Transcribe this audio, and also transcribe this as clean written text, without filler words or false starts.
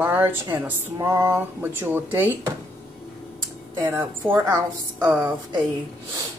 Large and a small medjool date, and a 4 ounce of a